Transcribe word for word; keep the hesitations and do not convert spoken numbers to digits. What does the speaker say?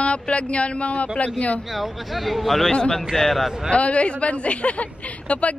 Mga plug nyo, ano mga plug nyo? Always Panzerat. Always Panzera. Kapag